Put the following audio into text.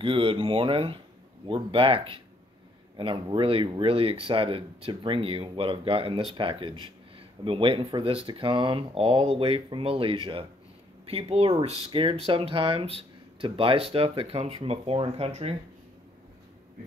Good morning. We're back, and I'm really, really excited to bring you what I've got in this package. I've been waiting for this to come all the way from Malaysia. People are scared sometimes to buy stuff that comes from a foreign country.